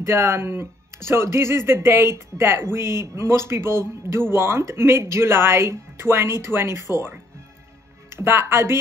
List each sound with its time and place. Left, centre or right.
0.0 s speech: right
8.1 s speech: right